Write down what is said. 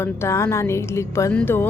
ಅಂತ ನಾನು ಇಲ್ಲಿಗೆ ಬಂದು.